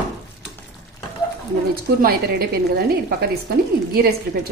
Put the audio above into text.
Veg kurma అయితే ready అయిపోయింది కదండి. ఇది పక్క తీసుకొని గీ రైస్ ప్రిపేర్.